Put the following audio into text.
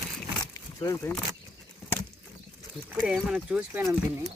చూడండి ఫ్రెండ్స్, ఇప్పుడే మనం చూసిపోయినాం దీన్ని.